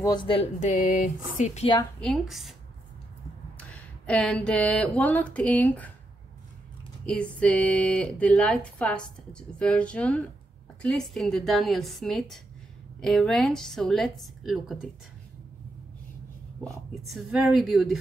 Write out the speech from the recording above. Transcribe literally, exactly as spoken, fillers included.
Was the, the sepia inks, and the walnut ink is uh, the light fast version, at least in the Daniel Smith uh, range. So let's look at it. Wow, it's very beautiful.